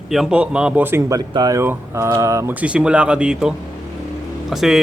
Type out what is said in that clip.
Yan po mga bossing, balik tayo. Magsisimula ka dito. Kasi